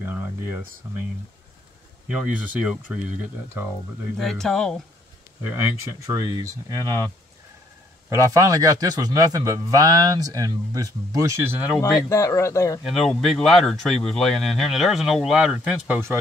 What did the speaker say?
I guess. I mean, you don't usually see oak trees that get that tall, but they do. They're tall. They're ancient trees. And but I finally got this was nothing but vines and just bushes and that old big that right there. And that old big ladder tree was laying in here. Now there's an old ladder fence post right